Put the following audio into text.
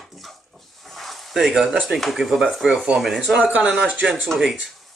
There you go, that's been cooking for about 3 or 4 minutes on a kind of nice gentle heat.